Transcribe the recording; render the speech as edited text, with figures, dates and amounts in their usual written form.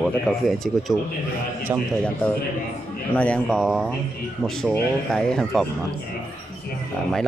Của tất cả quý vị anh chị cô chú trong thời gian tới. Hôm nay thì em có một số cái sản phẩm máy.